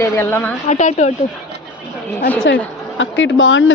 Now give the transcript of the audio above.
వెళ్దామా? అటు అటు అటు అటు సైడ్ అక్క, ఇటు బాగుండు.